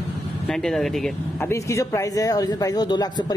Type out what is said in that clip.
90,000 का, ठीक है। अभी इसकी जो प्राइस है, ओरिजिनल प्राइस वो 2 लाख से ऊपर।